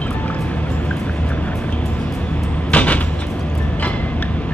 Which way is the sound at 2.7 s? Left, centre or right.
Left.